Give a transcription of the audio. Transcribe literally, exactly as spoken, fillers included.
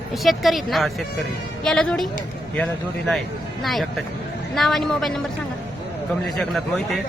शेतकरी आहेत ना? हा, शेतकरी. याला जोडी? याला जोडी नाही. नाही. एकटाच. नाव आणि मोबाईल नंबर सांगा. कमलेश एकनाथ मोहिते.